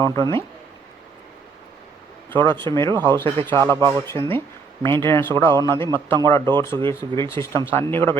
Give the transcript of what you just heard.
ఉంటుంది. చూడొచ్చు మీరు, హౌస్ అయితే చాలా బాగా వచ్చింది. మెయింటెనెన్స్ కూడా ఉన్నది. మొత్తం కూడా doors, gates, grill systems అన్నీ కూడా.